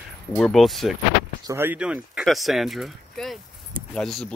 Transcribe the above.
We're both sick. So how you doing, Cassandra? Good. Guys, this is